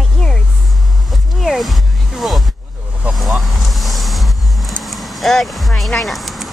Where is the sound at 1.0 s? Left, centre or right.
Centre.